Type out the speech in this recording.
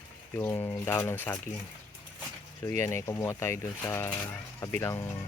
Yung dahon ng saging. So yan ay kumuha tayo dun sa kabilang.